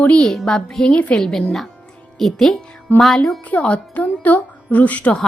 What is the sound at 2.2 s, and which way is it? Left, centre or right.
Speech, centre.